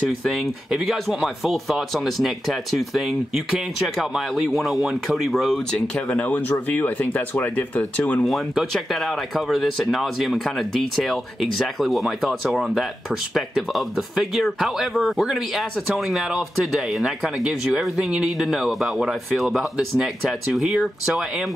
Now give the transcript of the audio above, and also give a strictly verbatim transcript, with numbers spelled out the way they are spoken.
Thing. If you guys want my full thoughts on this neck tattoo thing, you can check out my Elite one oh one Cody Rhodes and Kevin Owens review. I think that's what I did for the two in one. Go check that out. I cover this ad nauseum and kind of detail exactly what my thoughts are on that perspective of the figure. However, we're going to be acetoning that off today, and that kind of gives you everything you need to know about what I feel about this neck tattoo here. So I am